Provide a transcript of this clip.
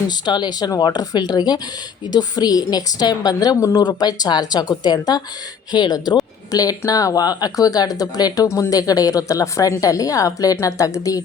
Installation water ಫಿಲ್ಟ್ರಿಗೆ ಇದು free. Next time ಬಂದರೆ 300 ರೂಪಾಯಿ ಚಾರ್ಜ್ ಆಗುತ್ತೆ ಅಂತ ಹೇಳಿದ್ರು. ಪ್ಲೇಟ್ನ ಅಕ್ವಾಗಾರ್ಡ್ದು ಪ್ಲೇಟು ಮುಂದೆ ಕಡೆ ಇರುತ್ತಲ್ಲ ಫ್ರಂಟಲ್ಲಿ, ಆ ಪ್ಲೇಟ್ನ ತೆಗ್ದು.